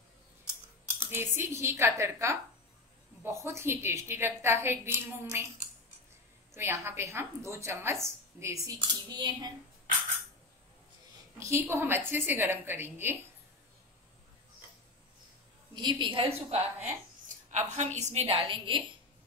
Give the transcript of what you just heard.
देसी घी का तड़का बहुत ही टेस्टी लगता है ग्रीन मूंग में। तो यहाँ पे हम 2 चम्मच देसी घी लिए हैं। घी को हम अच्छे से गर्म करेंगे। घी पिघल चुका है। अब हम इसमें डालेंगे।